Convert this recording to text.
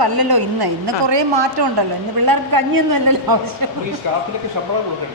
അല്ലല്ലോ ഇന്ന്. ഇന്ന് കുറേ മാറ്റം ഉണ്ടല്ലോ. ഇന്ന് പിള്ളേർക്ക് കഞ്ഞിയൊന്നും അല്ലല്ലോ ആവശ്യം. ഈ സ്റ്റാഫിനൊക്കെ ശമ്പളം കൊടുക്കണ്ടേ?